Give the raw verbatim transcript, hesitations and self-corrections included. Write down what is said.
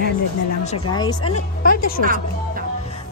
hundred na lang siya, guys. Ano, palda shorts ba?